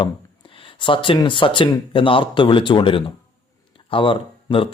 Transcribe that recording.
സച്ചിൻ സച്ചിൻ എന്ന് ആർത്ത് വിളിച്ചുകൊണ്ടിരുന്നു. അവർ.